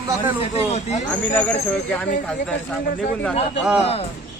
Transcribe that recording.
आम्ही नगरसेवक आहे, आम्ही खासदार आहे सांगून निघून जातात. हा.